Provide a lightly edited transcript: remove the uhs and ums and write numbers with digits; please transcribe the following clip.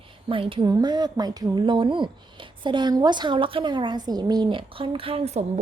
หมายถึงมาก หมายถึงล้น แสดงว่าชาวลัคนาราศีมีนเนี่ยค่อนข้างสม